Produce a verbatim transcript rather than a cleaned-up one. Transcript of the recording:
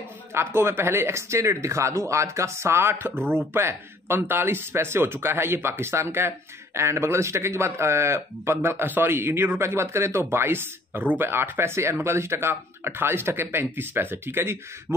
आपको मैं पहले एक्सचेंज रेट दिखा दूं। आज का साठ रुपए पैंतालीस पैसे हो चुका है, ये पाकिस्तान का है। एंड बांग्लादेशी टके की बात, सॉरी इंडियन रुपए की बात करें तो बाईस रुपए आठ पैसे एंड बांग्लादेशी टका अट्ठाईस टके पैंतीस पैसे, ठीक है जी।